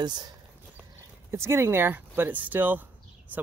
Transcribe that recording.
It's getting there, but it's still some.